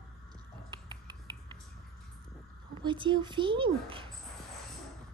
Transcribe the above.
What do you think?